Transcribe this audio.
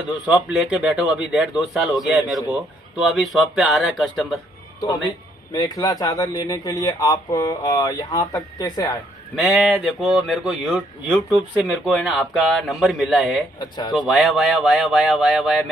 Shop लेके बैठा हूँ अभी 1.5-2 साल हो गया है मेरे को, तो अभी शॉप पे आ रहा है कस्टमर। तो अभी मेखला चादर लेने के लिए आप यहाँ तक कैसे आए? मैं देखो, मेरे को यूट्यूब से मेरे को है ना आपका नंबर मिला है। अच्छा। तो via via via via via via.